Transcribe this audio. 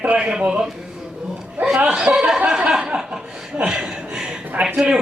ಆಗಿರ್ಬೋದು. ಆಕ್ಚುಲಿ.